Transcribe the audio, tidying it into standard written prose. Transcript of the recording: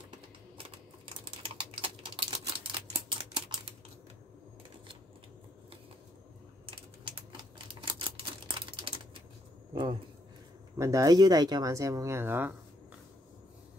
Rồi mình để dưới đây cho bạn xem luôn nha. Đó.